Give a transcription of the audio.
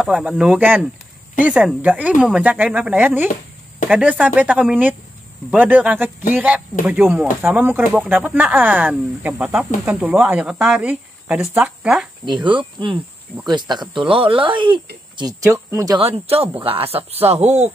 Lamat nu kan. Tisen, gai mu mencak kain ma penayan ih. Kade sampai 1 minit, bede kangkat kirep baju mu. Sama mu kerbok dapat naan. Kebatap mu kan tulo aja ketari. Kade sak kah? Dihup, bukan tak tulo loi. Cicek mu jangan coba asap sahu.